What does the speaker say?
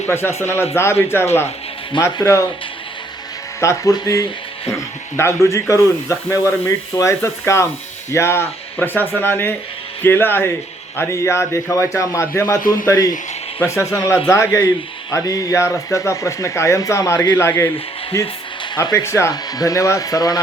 प्रशासनाला जाब विचारला, मात्र तात्पुरती डागडुजी करून जखमेवर मीठ चोळायचंच काम या प्रशासनाने केलं आहे आणि या देखाव्याच्या माध्यमातून तरी प्रशासनाला जाग येईल आणि या रस्त्याचा प्रश्न कायमचा मार्गी लागेल हीच अपेक्षा. धन्यवाद सर्वांना.